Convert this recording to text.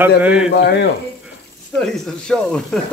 That mean by him? Studies have shown.